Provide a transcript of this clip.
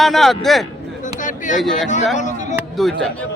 না দে। এই যে একটা, দুইটা।